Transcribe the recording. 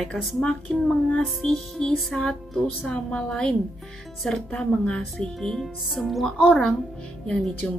Mereka semakin mengasihi satu sama lain, serta mengasihi semua orang yang dijumpai.